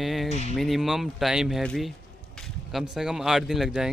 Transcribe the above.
Minimum time है अभी कम से कम 8 दिन लग जाएंगे।